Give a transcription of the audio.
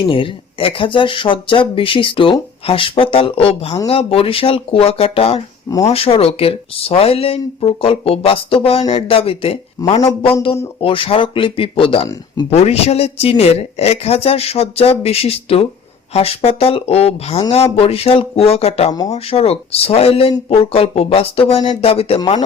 চীনের 1000 শয্যা বিশিষ্ট হাসপাতাল ও ভাঙ্গা বরিশাল কুয়াকাটা মহাসড়কের 6 লেন প্রকল্প বাস্তবায়নের দাবিতে মানববন্ধন ও স্মারকলিপি প্রদান। বরিশালে চীনের 1000 শয্যা বিশিষ্ট হাসপাতাল ও ভাঙ্গা বরিশাল কুয়াকাটা মহাসড়ক 6 লেন প্রকল্প বাস্তবায়নের দাবিতে।